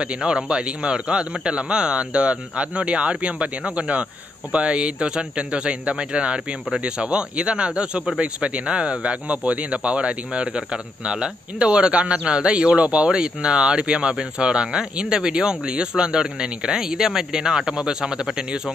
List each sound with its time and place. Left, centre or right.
0.5 s speech: right
13.2 s speech: right